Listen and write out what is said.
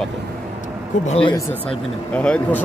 খুব ভাল লাগিছে চাই পিনে। হয়।